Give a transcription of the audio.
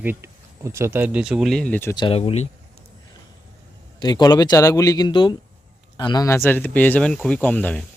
Fit উচ্চতায় লিচুগুলি, লিচুর চারাগুলি। তো এই কলবের চারাগুলি কিন্তু আনা নার্সারিতে পেয়ে যাবেন খুবই কম দামে।